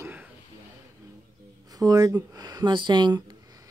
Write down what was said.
Ford Mustang.